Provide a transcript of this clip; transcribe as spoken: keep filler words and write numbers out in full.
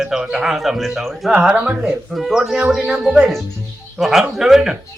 લેતા હોય કે હા હાથામાં લેતા હોય? ના, હારામાં જ લે તો તો જ ત્યાં સુધી નામ પુગાય ને. તો સારું કહેવાય ને.